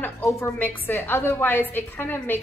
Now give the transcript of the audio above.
Overmix it, otherwise it kind of makes